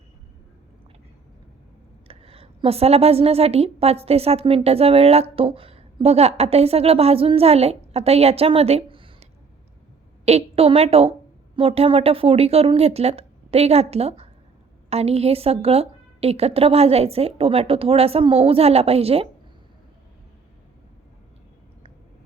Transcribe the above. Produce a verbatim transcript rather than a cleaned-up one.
मसाला भाजण्यासाठी पाच ते सात मिनटाचा वेळ लागतो. बघा, आता हे सगळं भाजून झालं आहे. आता याच्यामध्ये एक टोमॅटो मोठ्या मोठ्या फोडी करून घेतल्यात ते घातलं आणि हे सगळं एकत्र भाजायचे. टोमॅटो थोडासा मऊ झाला पाहिजे.